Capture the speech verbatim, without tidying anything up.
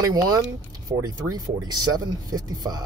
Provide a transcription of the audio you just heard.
twenty-one, forty-three, forty-seven, fifty-five.